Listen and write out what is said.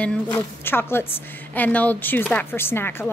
Little chocolates, and they'll choose that for snack a lot.